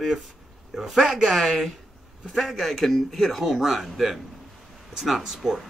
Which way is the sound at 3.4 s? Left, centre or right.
Centre.